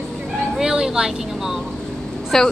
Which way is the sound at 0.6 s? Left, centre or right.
Centre.